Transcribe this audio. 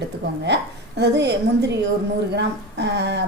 எடுத்துக்கோங்க. அதாவது முந்திரி ஒரு 100 கிராம்.